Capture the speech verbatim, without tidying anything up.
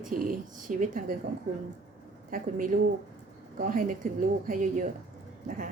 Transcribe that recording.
ถีชีวิตทางเดินของคุณ ถ้าคุณมีลูกก็ให้นึกถึงลูกให้เยอะๆนะคะ